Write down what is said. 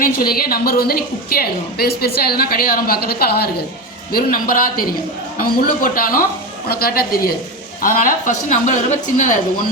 சொல்லிக்க நம்பர் வந்து நீ குட்டியாக எழுதணும். பெருசு பெருசாக எழுதுனா கடிகாரம் பார்க்கறதுக்கு அழகாக இருக்காது, வெறும் நம்பராக தெரியும். நம்ம முள்ளு போட்டாலும் உனக்கு கரெக்டாக தெரியாது. அதனால் ஃபஸ்ட்டு நம்பர் எழுதுறப்ப சின்னதாக எழுது.